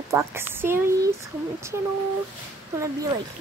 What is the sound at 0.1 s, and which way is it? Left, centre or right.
Speech, centre.